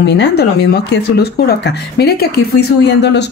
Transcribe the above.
Lo mismo aquí azul oscuro acá. Miren que aquí fui subiendo los